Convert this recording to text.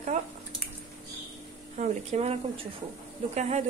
هاوليك كيما راكم تشوفوا. دوكا هادو.